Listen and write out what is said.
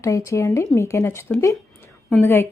Try చేయండి, మీకే నచ్చుతుంది. ముందుగా